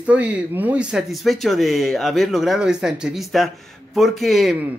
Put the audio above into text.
Estoy muy satisfecho de haber logrado esta entrevista porque